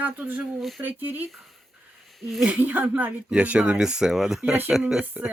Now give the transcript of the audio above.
Я тут живу третій рік, і я навіть не Я ще не знаю. місцева, да? Я ще не місцева.